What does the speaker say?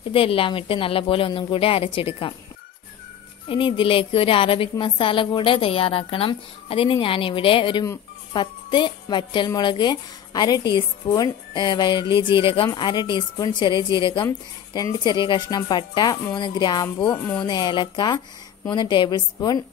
ഇതെല്ലാം ഇട്ട് നല്ലപോലെ ഒന്നും കൂടെ അരച്ചെടുക്കാം. ഇനി ഇതിലേക്ക് ഒരു അറബിക് മസാല കൂടെ തയ്യാറാക്കണം. അതിന് ഞാനിവിടെ ഒരു 10 വറ്റൽമുളക്, അര ടീസ്പൂൺ വലിയ ജീരകം, അര ടീസ്പൂൺ ചെറിയ ജീരകം, 2 ചെറിയ കഷ്ണം പട്ട, 3 ഗ്രാമ്പു, 3 ഏലക്ക, 3 ടേബിൾ സ്പൂൺ.